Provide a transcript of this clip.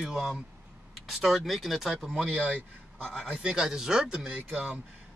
To start making the type of money I think I deserve to make.